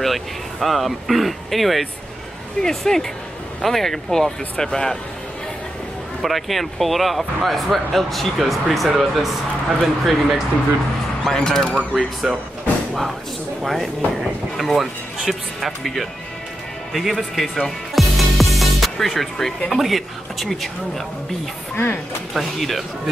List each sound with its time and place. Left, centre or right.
0.0 s speech: centre
6.2 s speech: centre
11.2 s speech: centre
12.2 s speech: centre
13.6 s speech: centre
16.9 s music: centre
19.7 s speech: centre
21.7 s speech: left
22.3 s speech: centre